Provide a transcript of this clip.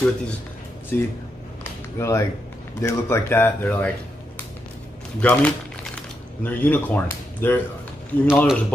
What these, see, they're like, they look like that. They're like gummy, and they're unicorn. They're, even though there's a